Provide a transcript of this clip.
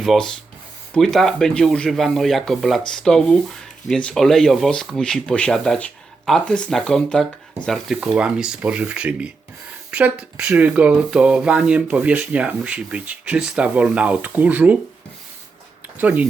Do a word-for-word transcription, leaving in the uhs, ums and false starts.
Wosk. Płyta będzie używana jako blat stołu, więc olejowosk musi posiadać atest na kontakt z artykułami spożywczymi. Przed przygotowaniem powierzchnia musi być czysta, wolna od kurzu, co nie.